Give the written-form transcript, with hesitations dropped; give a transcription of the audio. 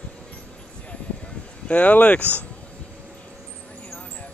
Hey, Alex.